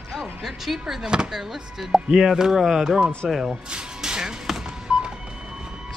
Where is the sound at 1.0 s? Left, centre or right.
Centre.